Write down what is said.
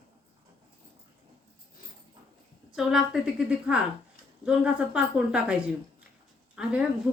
चव लागते ती किती खा, दोन घासात पाक करून टाकायची. अरे.